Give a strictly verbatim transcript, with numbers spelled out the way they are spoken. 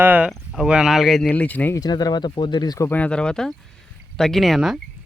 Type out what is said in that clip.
ఒక నాలుగైదు నెలలు ఇచ్చినాయి. ఇచ్చిన తర్వాత పోద్దు తీసుకోపోయిన తర్వాత తగ్గినాయి అన్న.